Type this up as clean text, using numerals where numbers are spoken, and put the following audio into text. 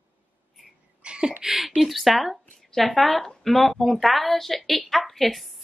Il est tout sale. Je vais faire mon montage et après